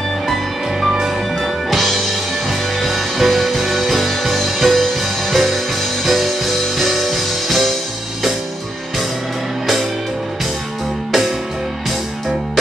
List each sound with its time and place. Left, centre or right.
0.3 s music: centre
11.1 s music: centre